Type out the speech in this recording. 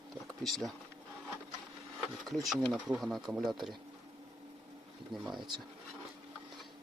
Так, після відключення напруга на акумуляторі піднімається.